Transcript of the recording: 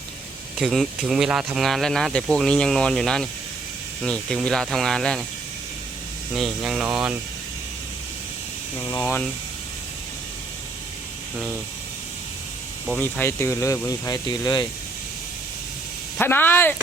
ถึงเวลาทำงานแล้วนะ แต่พวกนี้ยังนอนอยู่นะนี่ นี่ถึงเวลาทำงานแล้วนี่ นี่ยังนอน ยังนอน นี่ ບໍ່ມີໃຜຕື່ນເລີຍ ບໍ່ມີໃຜຕື່ນເລີຍ. ໄຟໄໝ້.